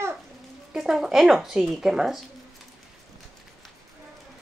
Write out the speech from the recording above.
¿Qué están? Heno, sí, ¿qué más?